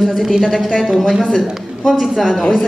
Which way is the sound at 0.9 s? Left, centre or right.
Centre.